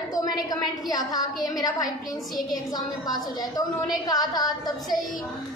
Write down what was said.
तो मैंने कमेंट किया था कि मेरा भाई प्रिंस सीए के एग्ज़ाम में पास हो जाए, तो उन्होंने कहा था तब से ही।